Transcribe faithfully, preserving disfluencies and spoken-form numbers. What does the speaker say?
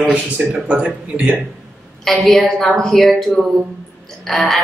Innovation Center Project, India. And we are now here to uh,